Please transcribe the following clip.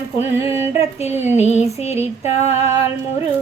குன்றத்தில் நீ சிரித்தால்.